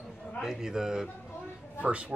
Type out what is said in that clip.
Maybe the first